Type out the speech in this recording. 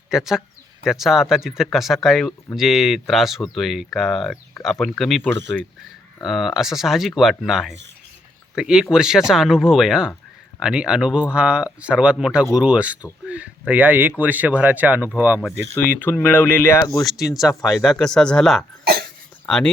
त्याचा त्याचा आता तिथं कसा काय म्हणजे त्रास होतोय का, आपण कमी पडतोय, असं साहजिक वाटणं आहे. तर एक वर्षाचा अनुभव आहे हां, आणि अनुभव हा सर्वात मोठा गुरु असतो. तर या एक वर्षभराच्या अनुभवामध्ये तू इथून मिळवलेल्या गोष्टींचा फायदा कसा झाला आणि